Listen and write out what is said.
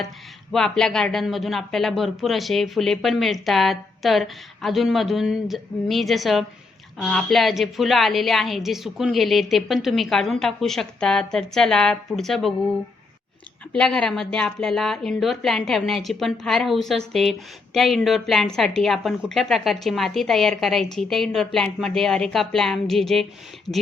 व आपल्या गार्डनमधून आपल्याला भरपूर असे फुले पण मिळतात. तर अधूनमधून मी जसं आपल्या जे फुलं आलेले आहे, जे सुकून गेले ते पण तुम्ही काढून टाकू शकता. तर चला पुढचं बघू. आपल्या घरामध्ये आपल्याला इंडोर प्लांट ठेवण्याची पण फार हौस असते. त्या इंडोर प्लांटसाठी आपण कुठल्या प्रकारची माती तयार करायची, त्या इंडोर प्लांटमध्ये अरेका प्लॅम, जे.